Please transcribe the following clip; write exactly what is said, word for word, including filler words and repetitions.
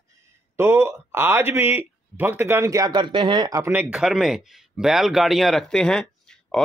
तो आज भी भक्तगण क्या करते हैं, अपने घर में बैलगाड़ियां रखते हैं। और।